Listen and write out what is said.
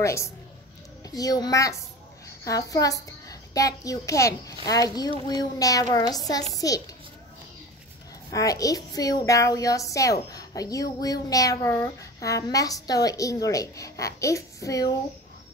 You must first that you can, you will never succeed. If you doubt yourself, you will never master English. If you